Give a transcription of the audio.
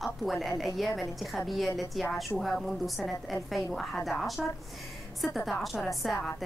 أطول الأيام الانتخابية التي عاشوها منذ سنة 2011، 16 ساعة.